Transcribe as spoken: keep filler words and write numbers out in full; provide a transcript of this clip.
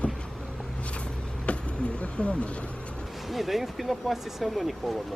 Ні, так все нормально. Не, да им в пенопласте все равно не холодно.